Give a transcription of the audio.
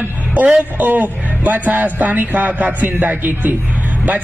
ով ով, բայց Հայաստանի քաղաքացին դա գիտի։ Բայց